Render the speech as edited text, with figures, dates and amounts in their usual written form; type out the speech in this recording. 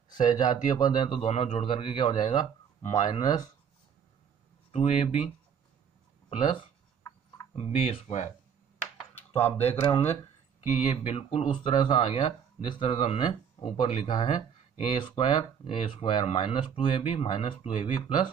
सजातीय पद है तो दोनों जोड़ करके क्या हो जाएगा, -2ab plus b square। तो आप देख रहे होंगे कि ये बिल्कुल उस तरह से आ गया जिस तरह से हमने ऊपर लिखा है, a square a square minus 2ab minus 2ab plus।